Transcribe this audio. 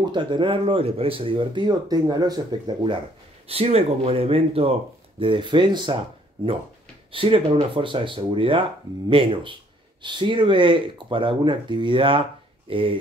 Gusta tenerlo y le parece divertido, téngalo, es espectacular. ¿Sirve como elemento de defensa? No. ¿Sirve para una fuerza de seguridad? Menos. ¿Sirve para alguna actividad?